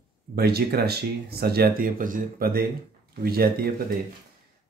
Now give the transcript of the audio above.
बैजिक राशी, सजातीय पदे, विजातीय पदे.